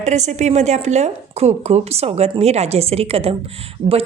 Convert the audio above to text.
रेसिपीमध्ये आपलं खूप खूप स्वागत. मी राजश्री कदम.